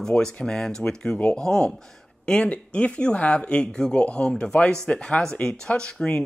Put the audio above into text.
Voice commands with Google Home. And if you have a Google Home device that has a touchscreen,